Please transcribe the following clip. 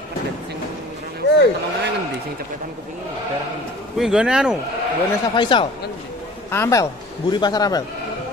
Sing 2000 ngendi sing cepetan kuping daerah ngendi? Kuwi nggone anu, nggone Sa Faisal. Ngendi? Ampel, mburi pasar Ampel.